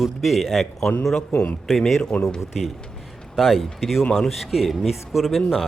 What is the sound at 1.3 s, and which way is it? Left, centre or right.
Speech, left.